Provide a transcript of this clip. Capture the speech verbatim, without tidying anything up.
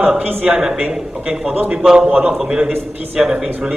A P C I mapping. Okay, for those people who are not familiar, this P C I mapping is really